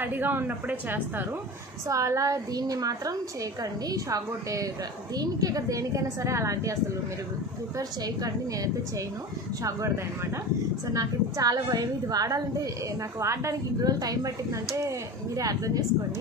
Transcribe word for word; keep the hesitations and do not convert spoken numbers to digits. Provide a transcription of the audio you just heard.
తడిగా ఉన్నప్పుడే చేస్తారు. సో అలా దీన్ని మాత్రం చేయకండి. షాక్ కొట్టే దీనికి ఇక దేనికైనా సరే అలాంటివి అసలు మీరు ప్రిపేర్ చేయకండి. నేనైతే చేయను, షాక్ కొడతాయి అనమాట. సో నాకు ఇది చాలా భయం. ఇది వాడాలంటే నాకు వాడడానికి ఇన్ని రోజులు టైం పట్టిందంటే మీరే అర్థం చేసుకోండి.